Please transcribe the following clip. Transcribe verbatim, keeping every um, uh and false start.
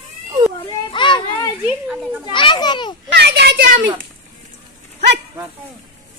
আমি।